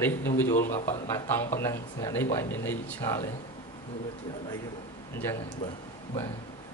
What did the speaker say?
នេះខ្ញុំបញ្យល់មកតង់ប៉ុណ្ណឹងសម្រាប់នេះបើឯងមានអីឆ្ងល់ទេ? មើលជាអត់អីទេបង។ អញ្ចឹង។ បាទ។ បាទ។